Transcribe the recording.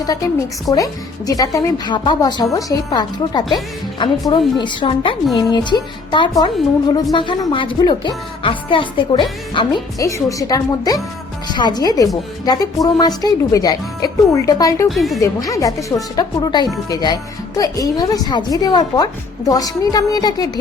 এটাকে মিক্স করে যেটাতে আমি ভাপা বসাবো সেই পাত্রটাতে আমি পুরো মিশ্রণটা নিয়ে নিয়েছি। তারপর নুন হলুদ মাখানো মাছগুলোকে আস্তে আস্তে করে আমি এই সর্ষেটার মধ্যে সাজিয়ে দেব, যাতে পুরো মাছটাই ডুবে যায়। একটু উল্টে পাল্টেও কিন্তু দেবো, হ্যাঁ, যাতে সর্ষেটা পুরোটাই ঢুকে যায়। তো এইভাবে সাজিয়ে দেওয়ার পর 10 মিনিট আমি এটাকে